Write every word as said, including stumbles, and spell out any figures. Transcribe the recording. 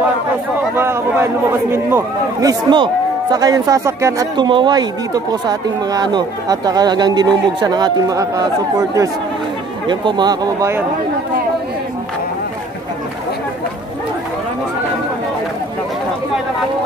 Marcos po, mga kababayan, lumabas mismo, mismo sa kanyang sasakyan at kumaway dito po sa ating mga ano, at talagang dinumog siya ng ating mga ka-supporters. Yan po mga kababayan.